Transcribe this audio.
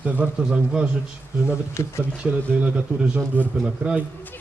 Warto zauważyć, że nawet przedstawiciele delegatury rządu RP na kraj.